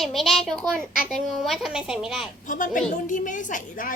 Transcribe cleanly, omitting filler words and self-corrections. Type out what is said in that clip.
ไม่ได้ทุกคนอาจจะงงว่าทำไมใส่ไม่ได้ เพราะมันเป็นรุ่นที่ไม่ได้ใส่ได้